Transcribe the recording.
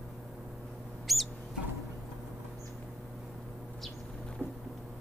(no speech)